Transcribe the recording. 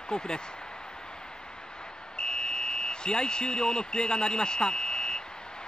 ックオフです。試合終了の笛が鳴りました。